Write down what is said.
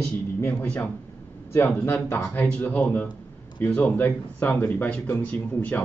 习里面会像这样子。那你打开之后呢，比如说我们在上个礼拜去更新护校。